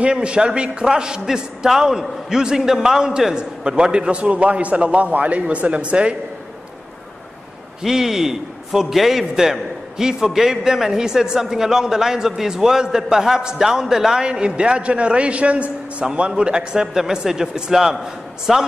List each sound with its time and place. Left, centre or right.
0.0 s a man's voice: right
7.8 s a man's voice: centre